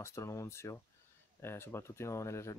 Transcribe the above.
Mastronunzio, soprattutto nelle